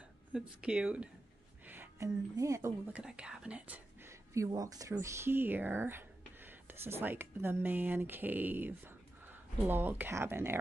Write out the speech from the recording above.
That's cute. And then, oh, look at that cabinet. If you walk through here, this is like the man cave log cabin.